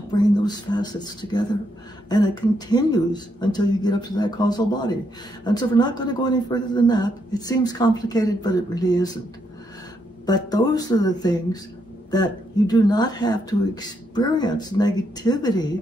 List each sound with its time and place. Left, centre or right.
0.1 s speech: centre
10.2 s speech: centre